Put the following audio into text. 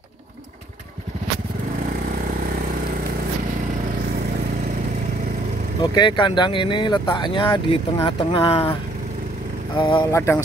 Oke, kandang ini letaknya di tengah-tengah ladang.